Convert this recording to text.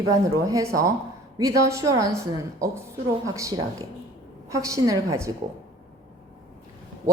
기반으로 해서 with assurance는 억수로 확실하게, 확신을 가지고.